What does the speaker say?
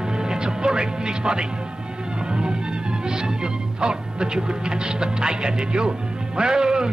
It's a bullet in his body. Oh, so you thought that you could catch the tiger, did you? Well,